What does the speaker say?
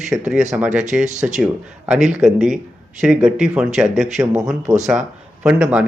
क्षत्रिय समाजाचे सचिव अनिल कंदी, श्री गट्टी फंडचे अध्यक्ष मोहन पोसा, फंड.